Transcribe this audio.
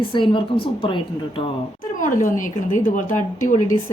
Design വർക്കും super ആയിട്ടുണ്ട് കേട്ടോ. ഒരു മോഡൽ വന്നേക്കുന്നത് ഇതുപോലത്തെ അടിപൊളി ഡിസൈൻ.